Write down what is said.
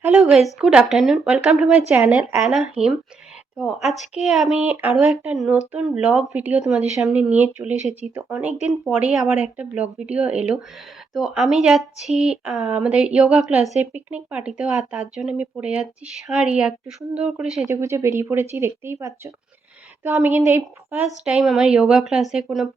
Hello guys, good afternoon, welcome to my channel Anahim. তো আজকে আমি আরও একটা নতুন ব্লগ ভিডিও তোমাদের সামনে নিয়ে চলে এসেছি। তো অনেক দিন পরেই আবার একটা ব্লগ ভিডিও এলো। তো আমি যাচ্ছি আমাদের যোগা ক্লাসে পিকনিক পার্টিতেও, আর তার জন্য আমি পরে যাচ্ছি শাড়ি, একটু সুন্দর করে সেজেগুজে বেরিয়ে পড়েছি, দেখতেই পাচ্ছ। তো আমি কিন্তু এই ফার্স্ট টাইম আমার যোগা ক্লাসে কোনো